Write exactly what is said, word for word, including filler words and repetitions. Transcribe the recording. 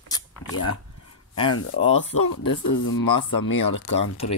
Yeah. And also, this is Masamir country.